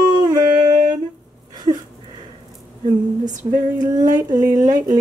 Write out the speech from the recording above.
Man. And just very lightly, lightly.